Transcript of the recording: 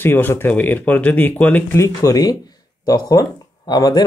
3 বসাতে হবে। এরপর যদি ইকুয়ালি ক্লিক করি তখন আমাদের